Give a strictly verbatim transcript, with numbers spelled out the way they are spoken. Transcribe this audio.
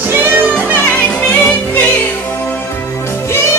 You make me feel. You.